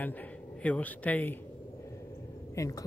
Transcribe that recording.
And it will stay in.